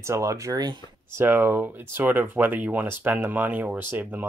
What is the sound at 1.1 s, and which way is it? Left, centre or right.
Speech, right.